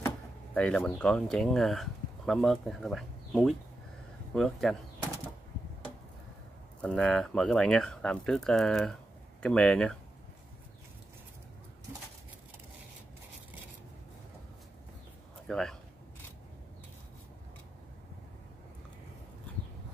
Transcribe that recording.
Đây là mình có một chén mắm ớt nha các bạn, muối ớt chanh. Mình mời các bạn nha, làm trước cái mề nha. Các bạn.